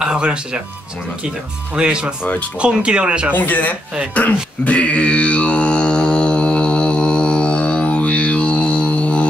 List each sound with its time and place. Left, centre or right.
0.0 s music: centre
1.8 s speech: centre
3.3 s speech: left
4.1 s mantra: left